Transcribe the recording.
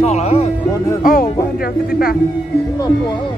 Oh, 150 baht.